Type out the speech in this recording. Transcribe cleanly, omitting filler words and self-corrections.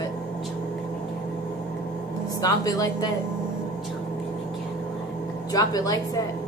Jump in the Cadillac. Stomp it like that. Jump in the Cadillac. Drop it like that.